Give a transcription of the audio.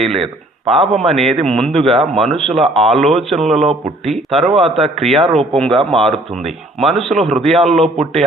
లేదు. పాపం అనేది ముందుగా మనుషుల ఆలోచనలలో పుట్టి తరువాత క్రియారూపంగా మారుతుంది. మనుషుల హృదయాల్లో పుట్టే